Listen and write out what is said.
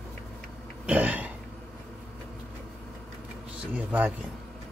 See if I can.